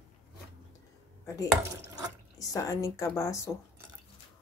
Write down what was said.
Adi, isa aning kabaso.